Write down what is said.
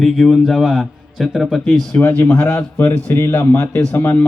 घेऊन जावा. छत्रपती शिवाजी महाराज पर स्त्रीला माते समान.